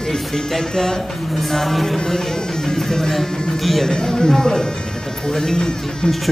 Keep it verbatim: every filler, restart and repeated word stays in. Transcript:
এই সেইটা একটা না নিয়ে চললে এই জিনিসটা মানে লুকিয়ে যাবে। এটা তো পৌরাণিক মূর্তি। নিশ্চয়ই।